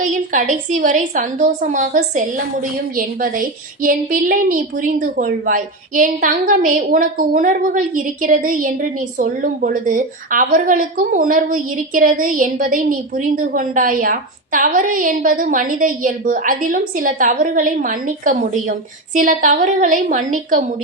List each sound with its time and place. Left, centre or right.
0.0 s a woman's voice: right